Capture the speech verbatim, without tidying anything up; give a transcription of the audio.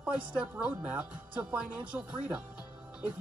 By step roadmap to financial freedom. If